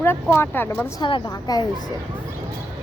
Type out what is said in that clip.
পুরো কোয়ার্টার, মানে সারা ঢাকায় হয়েছে।